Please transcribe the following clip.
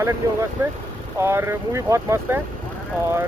नहीं होगा इसमें। और मूवी बहुत मस्त है। और।